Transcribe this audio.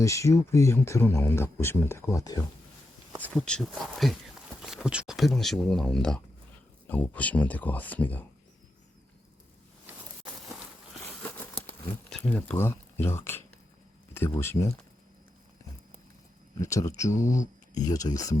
CUV 형태로 나온다 보시면 될 것 같아요. 스포츠 쿠페 방식으로 나온다 라고 보시면 될 것 같습니다. 테일 램프가 이렇게 밑에 보시면 일자로 쭉 이어져 있습니다.